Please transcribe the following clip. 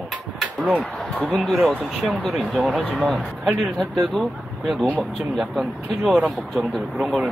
물론 그분들의 어떤 취향들을 인정을 하지만 할리를 탈 때도 그냥 너무 좀 약간 캐주얼한 복장들 그런 걸.